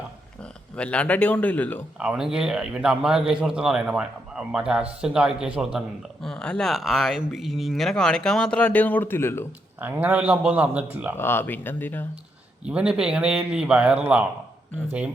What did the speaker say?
വല്ലാണ്ട് അടി കൊണ്ടില്ലല്ലോ. അവനെങ്കിൽ ഇവന്റെ അമ്മ കേസ് കൊടുത്തെന്ന് അറിയണം, മറ്റേ അച്ഛൻ കേസ് കൊടുത്തിട്ടുണ്ട്. അല്ല, ഇങ്ങനെ കാണിക്കാൻ മാത്രം അടിയൊന്നും കൊടുത്തില്ലല്ലോ. അങ്ങനെ ഒരു സംഭവം നടന്നിട്ടില്ല. ആ, പിന്നെന്തിനാ? ഇവനിപ്പോ എങ്ങനെയും ഈ വൈറലാവണം, ഫെയിം.